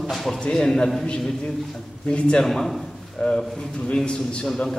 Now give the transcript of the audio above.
Apporter un appui, je veux dire, militairement, pour trouver une solution donc.